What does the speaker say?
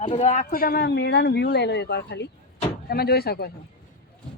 આ બધું આખું તમે મેળાનું વ્યૂ લઈ લો એકવાર ખાલી, તમે જોઈ શકો છો.